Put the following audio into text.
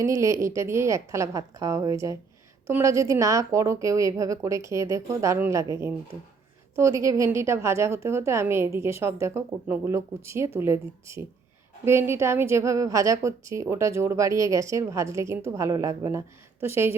নিলে এইটা দিয়েই এক থালা ভাত খাওয়া হয়ে যায়। তোমরা যদি না করো কেউ এভাবে করে খেয়ে দেখো, দারুণ লাগে কিন্তু। তো ওদিকে ভেন্ডিটা ভাজা হতে হতে আমি এদিকে সব দেখো কুটনোগুলো কুচিয়ে তুলে দিচ্ছি। ভেন্ডিটা আমি যেভাবে ভাজা করছি ওটা জোর বাড়িয়ে গ্যাসের ভাজলে কিন্তু ভালো লাগবে না, তো সেই।